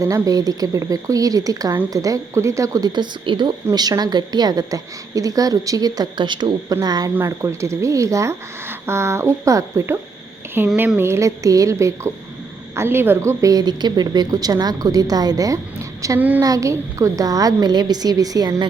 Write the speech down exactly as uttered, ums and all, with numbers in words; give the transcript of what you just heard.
ಅದನ್ನು ಬೇಯೋದಕ್ಕೆ ಬಿಡಬೇಕು. ಈ ರೀತಿ ಕಾಣ್ತಿದೆ. ಕುದೀತಾ ಕುದೀತಾ ಇದು ಮಿಶ್ರಣ ಗಟ್ಟಿ ಆಗುತ್ತೆ. ಇದೀಗ ರುಚಿಗೆ ತಕ್ಕಷ್ಟು ಉಪ್ಪನ್ನು ಆ್ಯಡ್ ಮಾಡ್ಕೊಳ್ತಿದ್ವಿ. ಈಗ ಉಪ್ಪು ಹಾಕ್ಬಿಟ್ಟು ಎಣ್ಣೆ ಮೇಲೆ ತೇಲಬೇಕು, ಅಲ್ಲಿವರೆಗೂ ಬೇಯೋದಕ್ಕೆ ಬಿಡಬೇಕು. ಚೆನ್ನಾಗಿ ಕುದೀತಾ ಇದೆ. ಚೆನ್ನಾಗಿ ಕುದ್ದಾದಮೇಲೆ ಬಿಸಿ ಬಿಸಿ ಅನ್ನ.